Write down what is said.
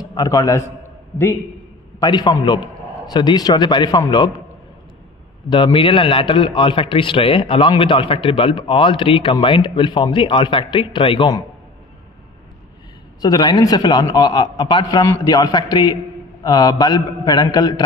Are called as the pyriform lobe. So these two are the pyriform lobe. The medial and lateral olfactory striae along with the olfactory bulb, all three combined will form the olfactory trigone. So the rhinencephalon, apart from the olfactory bulb, peduncle,